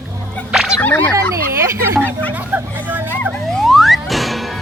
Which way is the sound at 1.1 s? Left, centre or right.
Right.